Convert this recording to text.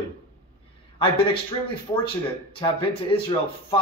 I've been extremely fortunate to have been to Israel